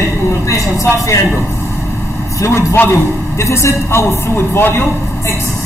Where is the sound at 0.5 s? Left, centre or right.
Left.